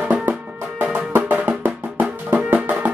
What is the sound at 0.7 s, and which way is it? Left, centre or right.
Music, right.